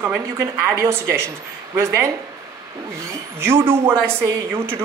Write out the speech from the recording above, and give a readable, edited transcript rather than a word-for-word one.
Comment, you can add your suggestions, because then you do what I say you to do.